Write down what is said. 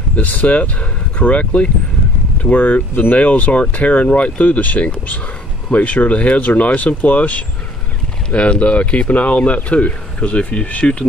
is set correctly to where the nails aren't tearing right through the shingles. Make sure the heads are nice and flush, and keep an eye on that too, because if you shoot the